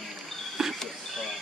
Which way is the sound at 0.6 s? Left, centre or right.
Centre.